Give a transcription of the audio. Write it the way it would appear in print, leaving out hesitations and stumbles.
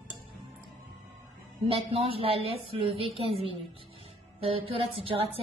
Maintenant, je la laisse lever 15 minutes. Tura ad tt-ǧǧeɣ ad.